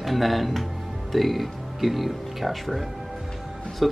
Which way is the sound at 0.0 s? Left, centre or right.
Centre.